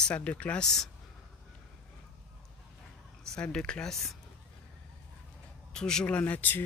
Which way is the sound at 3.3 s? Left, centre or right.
Centre.